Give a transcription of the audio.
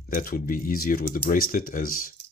That would be easier with the bracelet, as